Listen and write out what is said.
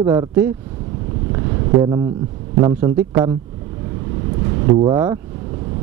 Berarti ya 6 suntikan. 2.